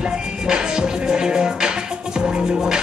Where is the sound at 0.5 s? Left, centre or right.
Centre.